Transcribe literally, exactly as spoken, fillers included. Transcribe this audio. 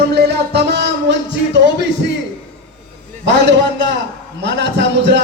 जमलेल्या तमाम वंचित ओबीसी बांधवांना मानाचा मुजरा.